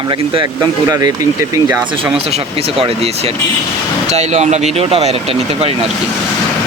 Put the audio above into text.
আমরা কিন্তু একদম পুরো রেপিং টেপিং যা আছে সমস্ত সব কিছু করে দিয়েছি আর কি। চাইলেও আমরা ভিডিওটা বাইরেরটা নিতে পারি না আর কি।